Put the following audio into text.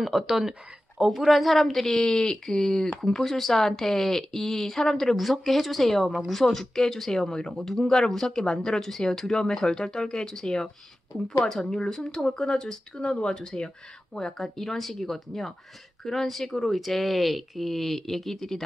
어떤 억울한 사람들이 그 공포술사한테 이 사람들을 무섭게 해주세요. 막 무서워 죽게 해주세요. 뭐 이런 거. 누군가를 무섭게 만들어주세요. 두려움에 덜덜 떨게 해주세요. 공포와 전율로 숨통을 끊어 놓아 주세요. 뭐 약간 이런 식이거든요. 그런 식으로 이제 그 얘기들이.